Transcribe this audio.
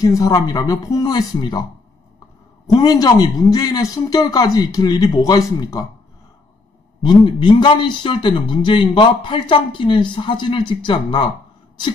사람이라며 폭로했습니다. 고민정이 문재인의 숨결까지 익힐 일이 뭐가 있습니까? 민간인 시절 때는 문재인과 팔짱 끼는 사진을 찍지 않나.